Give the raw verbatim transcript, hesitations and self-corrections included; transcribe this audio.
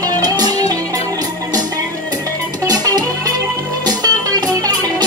(no speech)